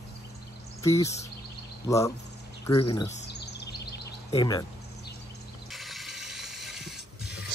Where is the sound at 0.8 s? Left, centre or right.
Centre.